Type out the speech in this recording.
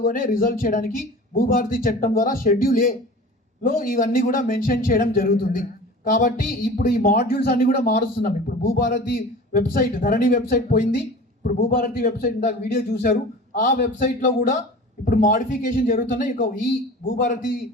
Resolve చేయడానికి భూభారతి చట్టం ద్వారా షెడ్యూల్ ఏలో ఇవన్నీ కూడా మెన్షన్ చేయడం జరుగుతుంది. కాబట్టి ఇప్పుడు ఈ మాడ్యూల్స్ అన్ని కూడా మారుస్తున్నాం. ఇప్పుడు భూభారతి వెబ్సైట్, ధరణి వెబ్సైట్ పోయింది. ఇప్పుడు భూభారతి వెబ్సైట్ ఇందాక వీడియో చూశారు. ఆ వెబ్సైట్లో కూడా ఇప్పుడు మాడిఫికేషన్ జరుగుతున్నాయి. ఇక ఈ భూభారతి.